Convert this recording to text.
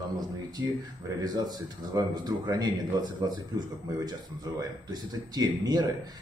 Нам нужно идти в реализации так называемого здравоохранения 2020+, как мы его часто называем. То есть это те меры,